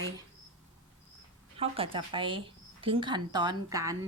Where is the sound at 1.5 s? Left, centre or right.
Centre.